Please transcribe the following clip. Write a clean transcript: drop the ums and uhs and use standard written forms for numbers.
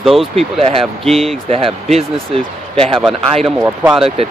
Those people that have gigs, that have businesses, that have an item or a product that